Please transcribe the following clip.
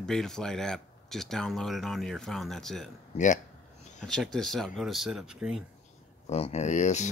Betaflight app. Just download it onto your phone. That's it. Yeah. Now check this out. Go to setup screen. Boom, here he is.